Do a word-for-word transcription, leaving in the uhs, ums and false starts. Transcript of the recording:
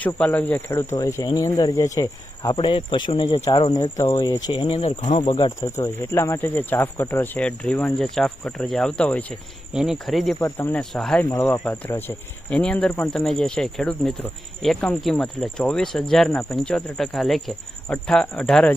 પશુપાલક જે ખેડૂતો હોય છે એની અંદર જે છે આપણે પશુને જે ચારો મેળવતા હોઈએ છીએ એની અંદર ઘણો બગાડ થતો હોય છે. એટલા માટે જે ચાફ કટર છે, ડ્રીવન જે ચાફ કટર જે આવતા હોય છે એની ખરીદી પર તમને સહાય મળવાપાત્ર છે. એની અંદર પણ તમે જે છે ખેડૂત મિત્રો એકમ કિંમત એટલે ચોવીસ હજારના પંચોતેર ટકા લેખે અઠ્ઠા અઢાર.